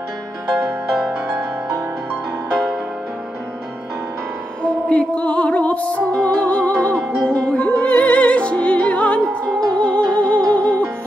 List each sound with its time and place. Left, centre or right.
4.8 s music: left